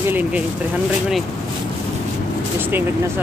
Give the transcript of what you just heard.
Bilin kay 300 man eh. Testing nag nasa.